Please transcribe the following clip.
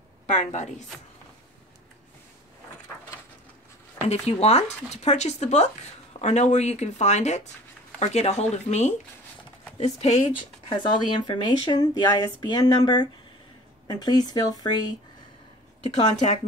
Barn Buddies. And if you want to purchase the book or know where you can find it or get a hold of me, this page has all the information, the ISBN number, and please feel free to contact